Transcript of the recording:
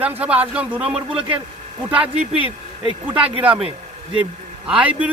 বিধানসভা আজগঞ্জ 2 নম্বর ব্লকের কুটা জিপির এই কুটা গ্রামে যে আয়।